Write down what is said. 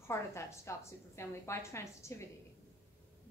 Part of that SCOP superfamily by transitivity.